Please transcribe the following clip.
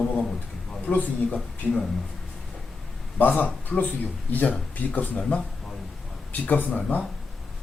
넘어가면 어떡해? 플러스 2니까 b는 얼마? 마사 플러스 6 2잖아. B 값은 얼마? B 값은 얼마?